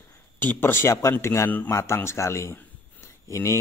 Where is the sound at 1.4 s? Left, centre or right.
Left.